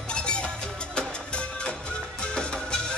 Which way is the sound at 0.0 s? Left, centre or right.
Left.